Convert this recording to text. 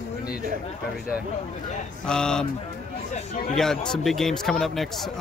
We need you every day. You got some big games coming up next.